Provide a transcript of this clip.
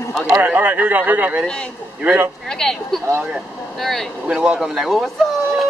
Okay, All right, here we go, here we go. Ready? You ready? Okay. Okay. All right. We're gonna welcome like, what's up?